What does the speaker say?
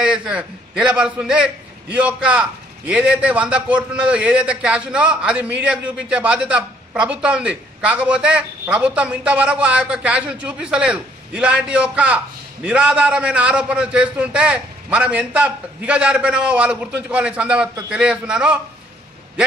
తెలియపరుస్తుంది. ఈ యొక్క ఏదైతే 100 కోట్లు ఉన్నదో, ఏదైతే క్యాష్నో అది మీడియాకు చూపించే బాధ్యత ప్రభుత్వం ఉంది. కాకపోతే ప్రభుత్వం ఇంతవరకు ఆ యొక్క క్యాష్ను చూపిస్తలేదు. ఇలాంటి యొక్క నిరాధారమైన ఆరోపణలు చేస్తుంటే మనం ఎంత దిగజారిపోయినామో వాళ్ళు గుర్తుంచుకోవాలని సందర్భంగా తెలియజేస్తున్నాను.